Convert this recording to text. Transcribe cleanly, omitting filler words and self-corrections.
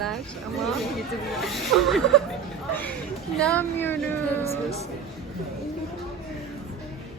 Ama getirdiler. İnanmıyorum.